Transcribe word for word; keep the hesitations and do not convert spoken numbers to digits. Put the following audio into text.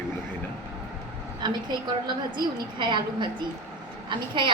এগুলো খাই না। আমি খাই করলা ভাজি, উনি খায় আলু ভাজি। আমি খাই।